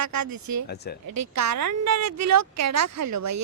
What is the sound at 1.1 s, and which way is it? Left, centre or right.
A woman's voice, right.